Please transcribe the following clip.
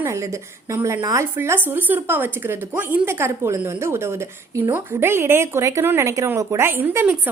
நல்லது. நம்மள நாள் ஃபுல்லா சுறுசுறுப்பா வச்சுக்கிறதுக்கும் இந்த கருப்பு உளுந்து வந்து உதவுது. இன்னும் உடல் எடையை குறைக்கணும்னு நினைக்கிறவங்க கூட இந்த மிக்ஸை